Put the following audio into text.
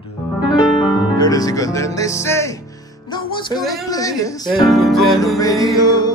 There it is. He goes, then they say, no one's gonna play this on the radio.